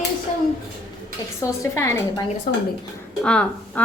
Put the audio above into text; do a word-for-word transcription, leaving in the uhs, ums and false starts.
Exhaust fan ഭയങ്കര sound. ആ.